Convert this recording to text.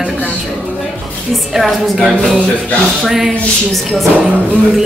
Country. This Erasmus gave me new friends, new skills in English.